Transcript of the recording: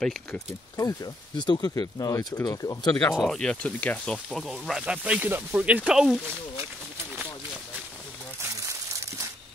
Bacon cooking. Told you. Is it still cooking? No, you took it off. Turn the gas off. Yeah, I took the gas off, but I got to wrap that bacon up before it gets cold.